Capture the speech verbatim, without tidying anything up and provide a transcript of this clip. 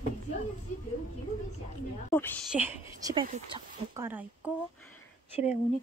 일곱 시 집에 도착. 옷 갈아입고 집에 오니까.